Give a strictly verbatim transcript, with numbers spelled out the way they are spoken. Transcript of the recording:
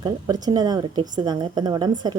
ஒரு சின்னதாக ஒரு டிப்ஸு தாங்க. இப்போ இந்த உடம்பு சரியில்லை.